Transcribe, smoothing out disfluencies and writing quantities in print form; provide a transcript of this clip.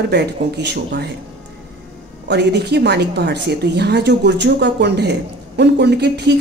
बैठकों की शोभा है। और ये देखिए मानिक पहाड़ से, तो यहाँ जो गुर्जों का कुंड है उन कुंड के ठीक